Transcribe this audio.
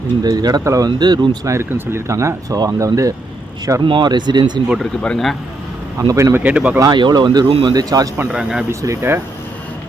இந்த இடத்துல வந்து ரூம்ஸ்லாம் இருக்குதுன்னு சொல்லியிருக்காங்க. ஸோ அங்கே வந்து ஷர்மா ரெசிடென்சின்னு போட்டிருக்கு பாருங்கள். அங்கே போய் நம்ம கேட்டு பார்க்கலாம் எவ்வளோ வந்து ரூம் வந்து சார்ஜ் பண்ணுறாங்க அப்படின்னு சொல்லிட்டு.